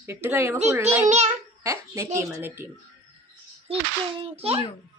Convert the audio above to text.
ഇട്ട് കഴിയുമ്പോൾ ഫുള്ളായിട്ട് നെറ്റിയുമ്മ നെറ്റിയുമ്മ.